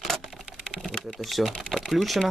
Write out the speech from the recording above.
Вот это все подключено.